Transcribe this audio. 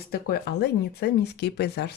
Але ні, це міський пейзаж.